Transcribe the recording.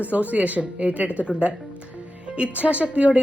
Association ഏറ്റെടുത്തിട്ടുണ്ട്. ഇച്ഛാശക്തിയോടെ.